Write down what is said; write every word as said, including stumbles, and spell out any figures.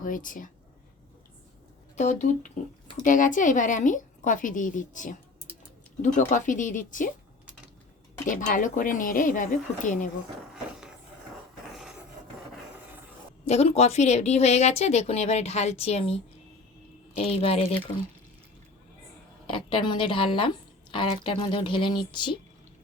হয়েছে। তো দুধ ফুটে গেছে, এবারে আমি কফি দিয়ে দিচ্ছি, দুটো কফি দিয়ে দিচ্ছি। দিয়ে ভালো করে নেড়ে এইভাবে ফুটিয়ে নেব। দেখুন কফি রেডি হয়ে গেছে। দেখুন এবারে ঢালছি আমি। এইবারে দেখুন একটার মধ্যে ঢাললাম, আর একটার মধ্যেও ঢেলে নিচ্ছি।